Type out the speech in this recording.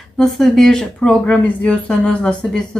Nasıl bir program izliyorsanız, nasıl bir